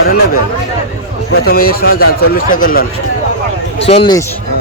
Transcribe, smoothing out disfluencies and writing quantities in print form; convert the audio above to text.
নেবেন প্রথমে এর সময় যান 40 টাকা লন। 40।